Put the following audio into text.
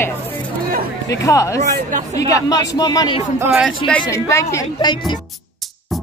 Because you get much more money from prostitution. Thank you, thank you, thank you.